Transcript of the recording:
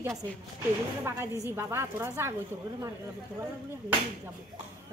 ঠিক আছে, এগুলো বাগাই দিছি, বাবা তোরা যা গই, তোর ঘরে মার গেলাম, তোরা বলে আমি যাবো।